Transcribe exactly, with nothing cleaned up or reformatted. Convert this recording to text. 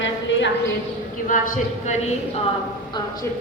आहेत किंवा शेतकरी शेत.